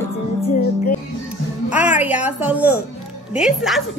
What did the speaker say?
All right, y'all. So look, this